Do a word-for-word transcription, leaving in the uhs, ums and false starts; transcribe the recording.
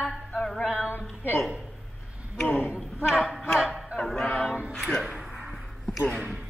Around, kick. Boom. Boom, clap, clap, around, kick. Boom.